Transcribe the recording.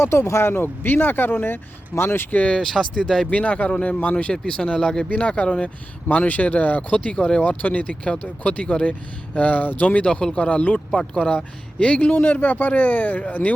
কত ভয়ানক, বিনা কারণে মানুষকে শাস্তি দেয়, বিনা কারণে মানুষের পিছনে লাগে, বিনা কারণে মানুষের ক্ষতি করে, অর্থনৈতিক ক্ষতি করে, জমি দখল করা, লুটপাট করা, এইগুলোর ব্যাপারে।